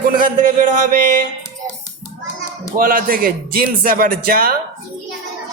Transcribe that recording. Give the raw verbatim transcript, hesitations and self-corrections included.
কোনখান থেকে বের হবে? গলা থেকে। জিম জাবার যা।